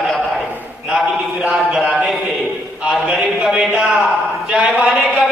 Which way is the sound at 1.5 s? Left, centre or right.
Centre.